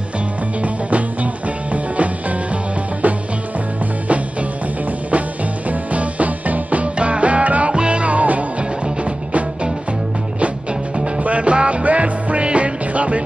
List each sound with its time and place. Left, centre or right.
0.6 s music: right
5.1 s music: right